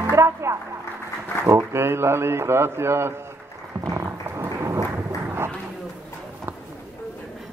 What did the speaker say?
Gracias. Ok, Lali, gracias.